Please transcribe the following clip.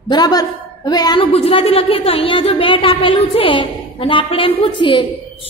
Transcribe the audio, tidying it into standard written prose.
બરાબર? હવે આનું ગુજરાતી લખીએ તો અહીંયા જો બેટ આપેલું છે અને આપણે એમ પૂછીએ.